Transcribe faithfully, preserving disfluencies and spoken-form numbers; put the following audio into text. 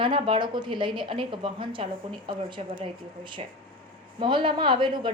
નાના બાળકોથી લઈને અનેક વાહન ચાલકોની અવરજવર રહેતી હોય છે. મહોલ્લામાં આવેલું.